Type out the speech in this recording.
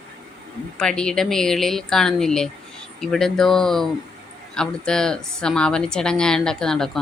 പടിയുടെ മേളിൽ കാണുന്നില്ലേ, ഇവിടെ എന്തോ അവിടുത്തെ സമാപന ചടങ്ങാണ്ടൊക്കെ നടക്കും.